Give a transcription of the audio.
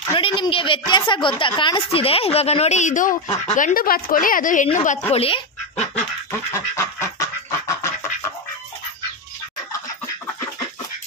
ನೋಡಿ, ನಿಮಗೆ ವ್ಯತ್ಯಾಸ ಗೊತ್ತಾ ಕಾಣಿಸ್ತಿದೆ. ಇವಾಗ ನೋಡಿ, ಇದು ಗಂಡು ಬಾತ್ಕೋಳಿ, ಅದು ಹೆಣ್ಣು ಬಾತ್ಕೋಳಿ.